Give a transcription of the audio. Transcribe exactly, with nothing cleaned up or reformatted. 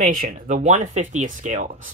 The one fiftieth scale.